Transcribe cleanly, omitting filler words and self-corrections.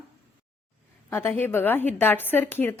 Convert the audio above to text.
आता हे बघा, ही दाटसर खीर.